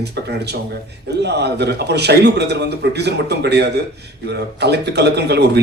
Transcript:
Inspector நடிச்சவங்க எல்லாம். அப்புறம் Shailu brother வந்து ப்ரொடியூசர் மட்டும் கிடையாது, இவர் கலக்கு கலக்குன்னு ஒரு.